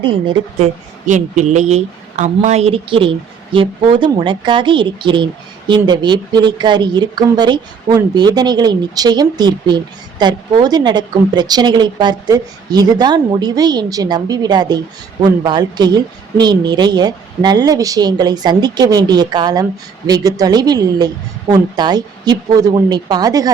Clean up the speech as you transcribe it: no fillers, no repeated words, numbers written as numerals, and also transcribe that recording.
நிறுத்து. என் பிள்ளையே, அம்மா இருக்கிறேன், எப்போதும் உனக்காக இருக்கிறேன். இந்த வேப்பிலைக்காரி இருக்கும் வரை உன் வேதனைகளை நிச்சயம் தீர்ப்பேன். தற்போது நடக்கும் பிரச்சனைகளை பார்த்து இதுதான் முடிவு என்று நம்பிவிடாதே. உன் வாழ்க்கையில் நீ நிறைய நல்ல விஷயங்களை சந்திக்க வேண்டிய காலம் வெகு தொலைவில் இல்லை. உன் தாய் இப்போது உன்னை பாதுகா.